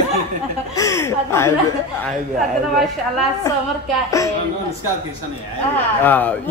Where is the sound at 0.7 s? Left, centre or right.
Centre.